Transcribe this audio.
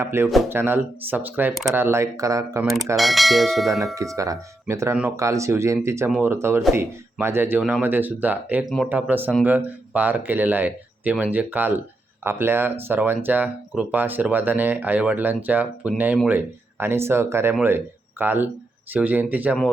आपले YouTube channel subscribe करा, like करा, कमेंट करा, शेअरसुद्धा नक्कीच करा. मित्रांनो, काल शिवजयंतीच्या मुहूर्तावरती माझ्या जीवनामध्ये सुद्धा एक मोठा प्रसंग पार केलेला आहे. ते म्हणजे काल आपल्या सर्वांच्या कृपा आशीर्वादाने, आईवडिलांच्या पुण्याईमुळे आणि सहकार्यामुळे काल शिवजयंतीच्या मुहूर्त.